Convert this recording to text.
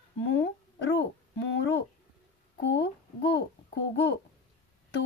ಮೂರು ಮೂರು, ಕೂಗು ಕೂಗು.